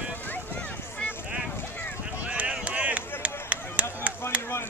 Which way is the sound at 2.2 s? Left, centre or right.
Centre.